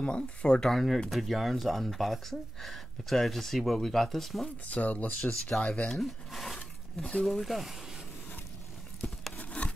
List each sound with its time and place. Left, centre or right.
0.0 s speech: centre
4.6 s speech: left
5.9 s speech: centre
7.2 s speech: centre
9.4 s a sound: centre